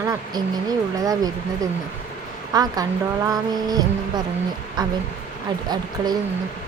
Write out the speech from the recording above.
എങ്ങനെയുള്ളതാ വരുന്നതെന്ന്. ആ കണ്ടോളാമേ എന്നും പറഞ്ഞ് അവൻ അടുക്കളയിൽ നിന്നും.